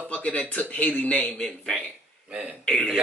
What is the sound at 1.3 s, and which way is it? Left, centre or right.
Speech, centre.